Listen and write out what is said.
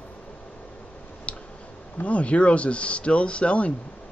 Oh, Heroes is still selling.